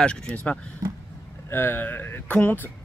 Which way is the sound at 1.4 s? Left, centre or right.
Left.